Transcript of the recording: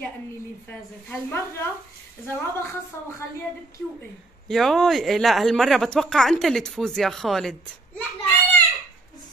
اني اللي فازت هالمرة، إذا ما بخصها وخليها تبكي وإيه. ياي لا، هالمرة بتوقع أنت اللي تفوز يا خالد. لا.